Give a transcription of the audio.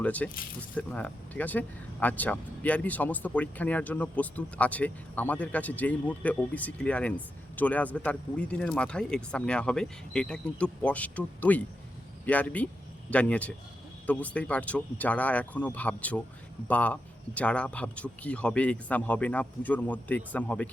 বলেছে, বুঝতে, হ্যাঁ, ঠিক আছে। আচ্ছা, পিআরবি সমস্ত পরীক্ষা নেওয়ার জন্য প্রস্তুত আছে। আমাদের কাছে যেই মুহূর্তে ওবিসি ক্লিয়ারেন্স চলে আসবে, তার 20 দিনের মাথায় এক্সাম নেওয়া হবে। এটা কিন্তু স্পষ্টতই পিআরবি জানিয়েছে। তো বুঝতেই পারছো, যারা এখনও ভাবছো বা যারা ভাবছো কি হবে, এক্সাম হবে না, পুজোর মধ্যে এক্সাম হবে।